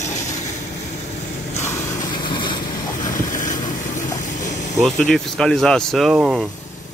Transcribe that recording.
Posto de fiscalização.